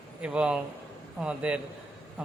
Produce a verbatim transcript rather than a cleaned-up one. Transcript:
এবং আমাদের।